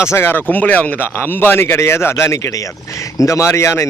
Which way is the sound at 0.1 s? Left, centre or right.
Left.